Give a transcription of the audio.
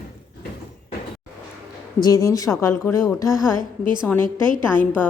যেদিন সকাল করে ওঠা হয় বেশ অনেকটাই টাইম পাওয়া।